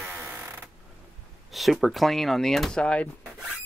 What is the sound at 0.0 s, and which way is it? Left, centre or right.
Creak, right.